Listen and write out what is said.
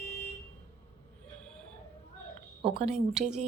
ওখানে উঠে যে।